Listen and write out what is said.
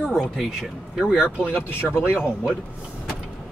Rotation. Here we are pulling up the Chevrolet Homewood.